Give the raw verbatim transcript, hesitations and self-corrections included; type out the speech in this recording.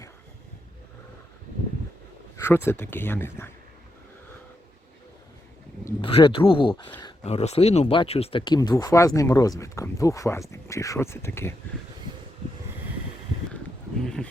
Що це таке, я не знаю. Вже другу рослину бачу з таким двохфазним розвитком. Двохфазним. Чи що це таке? Мгм.